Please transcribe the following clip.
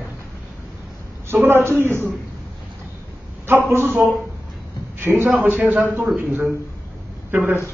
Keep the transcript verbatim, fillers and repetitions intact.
什么呢？这个意思，它不是说群山和千山都是平声，对不对？